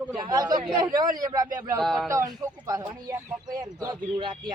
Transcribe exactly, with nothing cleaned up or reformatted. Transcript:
આ તો બે રહ્યો લેબડા બેબડા ઉપર તો ઠોકું પાછો. પણ યાર પપ્પા યાર ગભરું રાતી.